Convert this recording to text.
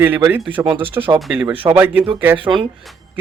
Delivery, 250টা সব delivery. সবাই কিন্তু ক্যাশ অন।